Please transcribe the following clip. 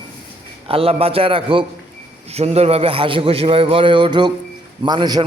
আল্লাহ বাঁচায় রাখুক, সুন্দরভাবে হাসি খুশিভাবে বড় হয়ে উঠুক, মানুষের।